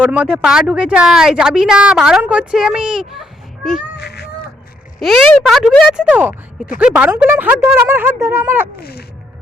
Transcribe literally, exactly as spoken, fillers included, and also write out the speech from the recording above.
ওর মধ্যে পা ঢুকে যায়, যাবি না, বারণ করছি আমি। এই, এই পা ঢুকে যাচ্ছে তো। এ, তোকে বারণ করলাম, হাত ধর, আমার হাত ধর, আমার হাত।